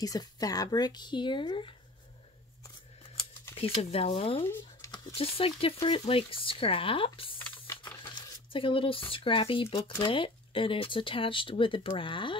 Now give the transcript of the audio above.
Piece of fabric here, piece of vellum, just like different like scraps. It's like a little scrappy booklet, and it's attached with a brad.